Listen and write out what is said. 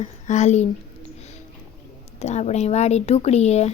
હાલીને. તો આપણે વાડી ઢુકડી છે.